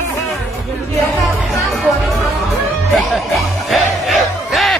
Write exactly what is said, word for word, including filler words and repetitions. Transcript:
เหลือแค่ข้ามหัวนะคะ